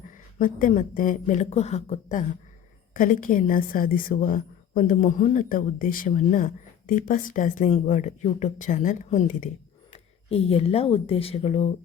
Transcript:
ಮತ್ತೆ ಮತ್ತೆ ಮೆಲುಕು ಹಾಕುತ್ತಾ ಕಲಿಕೆಯನ್ನು ಸಾಧಿಸುವ ಒಂದು ಮಹೋನ್ನತ ಉದ್ದೇಶವನ್ನು ದೀಪಾಸ್ ಡ್ಯಾಜ್ಲಿಂಗ್ world YouTube channel ಹೊಂದಿದೆ. ಈ ಎಲ್ಲ ಉದ್ದೇಶಗಳು.